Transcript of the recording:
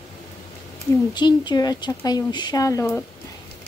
Yung ginger at saka yung shallot.